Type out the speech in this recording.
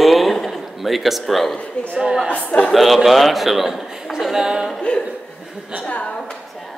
Make us proud. תודה רבה, שלום. שלום. Ciao.